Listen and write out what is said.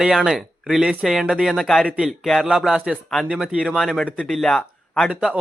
ആരെയാണ് റിലീസ് ചെയ്യേണ്ടത് എന്ന കാര്യത്തിൽ കേരള ബ്ലാസ്റ്റേഴ്സ് അന്തിമ തീരുമാനമെടുത്തിട്ടില്ല. അടുത്ത